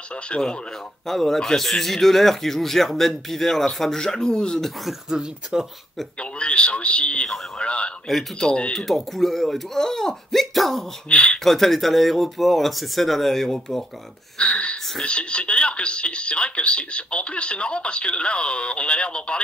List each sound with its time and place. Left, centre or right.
0.3 s speech: left
1.0 s a man's voice: centre
4.0 s speech: left
5.5 s speech: right
6.1 s speech: left
8.8 s a man's voice: centre
10.3 s speech: centre
11.1 s speech: left
11.3 s speech: centre
14.4 s speech: left